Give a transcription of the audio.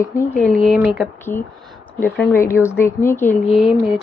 देखने के लिए, मेकअप की डिफरेंट वीडियोस देखने के लिए मेरे।